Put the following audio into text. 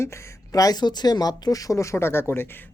Price হচ্ছে মাত্র 1600 টাকা করে।